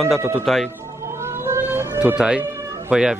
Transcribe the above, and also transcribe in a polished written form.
To tutaj pojawia.